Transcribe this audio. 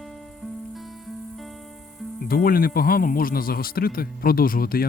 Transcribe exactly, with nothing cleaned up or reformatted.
Доволі непогано, можна загострити. Продовжувати я.